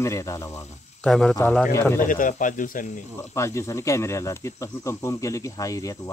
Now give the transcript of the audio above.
कॅमेऱ्यात आला वाघ. कॅमेऱ्यात आला आणि कॅमेऱ्यात. 5 दिवसांनी. 5 दिवसांनी कॅमेऱ्याला, तिथपासून कन्फर्म केलं की हा एरियात.